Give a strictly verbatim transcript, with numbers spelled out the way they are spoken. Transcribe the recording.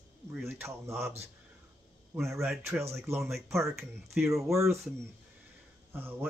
Really tall knobs. When I ride trails like Lone Lake Park and Theodore Wirth and uh, what.